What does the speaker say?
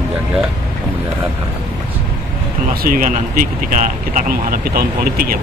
Menjaga pemeliharaan Harkamtibmas. Termasuk juga nanti ketika kita akan menghadapi tahun politik ya.